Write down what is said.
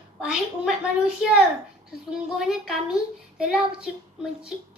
Wahai umat manusia, sesungguhnya kami telah menciptakan.